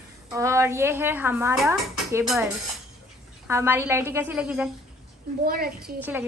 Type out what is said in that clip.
और ये है हमारा टेबल। हमारी लाइटें कैसी लगी जैन? बहुत अच्छी। अच्छी लगी।